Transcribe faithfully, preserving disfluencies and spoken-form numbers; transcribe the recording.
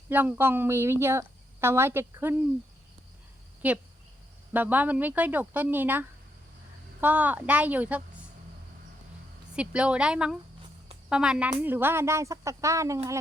ลองกองมีไม่เยอะ แต่ว่าจะขึ้น เก็บ แบบว่ามันไม่ค่อยดกต้นนี้นะ ก็ได้อยู่สัก สิบโลได้มั้ง ประมาณนั้นหรือว่าได้สักตะกร้าหนึ่งอะไร